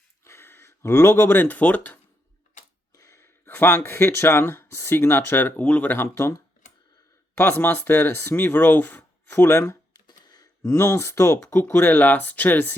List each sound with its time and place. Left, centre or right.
0.3 s speech: left
2.9 s sneeze: left
3.2 s speech: left
6.1 s speech: left
7.3 s speech: left
9.9 s a sound: left
10.6 s speech: left
11.6 s speech: left